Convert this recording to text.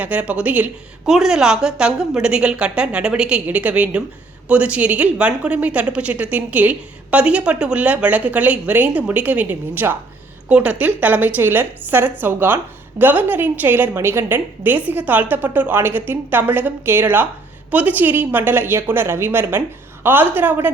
நகர பகுதியில் கூடுதலாக தங்கும் விடுதிகள் கட்ட நடவடிக்கை எடுக்க வேண்டும். புதுச்சேரியில் வன்கொடுமை தடுப்புச் சட்டத்தின் கீழ் பதியப்பட்டுள்ள வழக்குகளை விரைந்து முடிக்க வேண்டும் என்றார். கூட்டத்தில் தலைமைச் செயலர் சரத் சௌகான், கவர்னரின் செயலர் மணிகண்டன், தேசிய தாழ்த்தப்பட்டோர் ஆணையத்தின் தமிழகம், கேரளா, புதுச்சேரி மண்டல இயக்குநர் ரவிவர்மன், ஆதிதிராவிட.